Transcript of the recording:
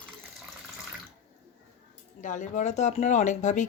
ডালের বড়া তো আপনারা অনেকভাবেই